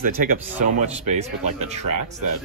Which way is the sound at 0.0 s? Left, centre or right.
Right.